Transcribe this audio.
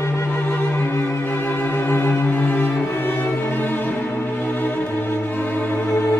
(no speech)